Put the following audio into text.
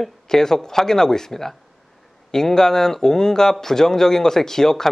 계속 확인하고 있습니다. 인간은 온갖 부정적인 것을 기억하면서